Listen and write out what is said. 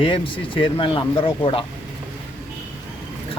AMC చైర్మన్లు అందరూ కూడా.